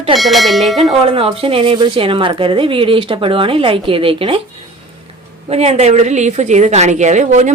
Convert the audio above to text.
തൊട്ടടുത്തുള്ള bell icon all എന്ന option enable ചെയ്യാനും മറക്കരുത്. വീഡിയോ ഇഷ്ടപ്പെടുവാണെങ്കിൽ ലൈക്ക് ചെയ്തേക്കണേ. അപ്പോൾ ഞാൻ എന്താ ഇവിടെ ഒരു ലീഫ് ചെയ്ത് കാണിക്കാവേ. ഞാൻ.